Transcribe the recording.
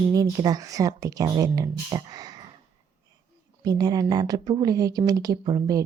പിന്നെ എനിക്കിതാ ഛർദ്ദിക്കാൻ വരുന്നുണ്ട് കേട്ടോ. പിന്നെ രണ്ടാം ട്രിപ്പ് ഗുളിക കഴിക്കുമ്പോൾ എനിക്ക് എപ്പോഴും പേടി.